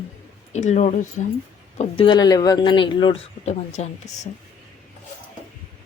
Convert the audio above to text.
ఇల్లు ఊడుస్తాం. పొద్దుగల లేవంగానే ఇల్లు ఊడుచుకుంటే మంచిగా అనిపిస్తుంది.